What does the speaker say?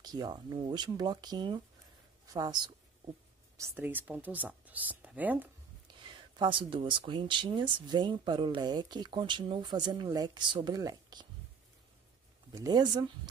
Aqui, ó, no último bloquinho, faço os 3 pontos altos, tá vendo? Faço duas correntinhas, venho para o leque e continuo fazendo leque sobre leque. Beleza?